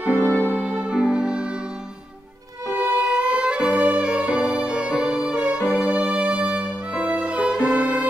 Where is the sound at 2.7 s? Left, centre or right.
Right.